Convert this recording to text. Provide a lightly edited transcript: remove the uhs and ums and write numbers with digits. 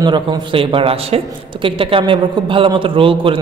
অন্যরকম ফ্লেভার আসে। তো কেকটাকে আমি এবার খুব ভালো মতো রোল করে।